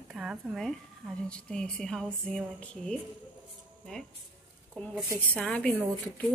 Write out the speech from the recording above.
Casa, né? A gente tem esse hallzinho aqui, né? Como vocês sabem, no outro tour.